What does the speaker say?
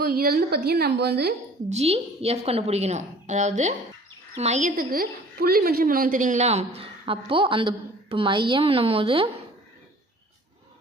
இப்போ இதிலேருந்து பார்த்தீங்கன்னா நம்ம வந்து ஜிஎஃப் கண்டுபிடிக்கணும். அதாவது மையத்துக்கு புள்ளி மென்ஷன் பண்ணுவோம் தெரியுங்களா? அப்போது அந்த மையம் போது.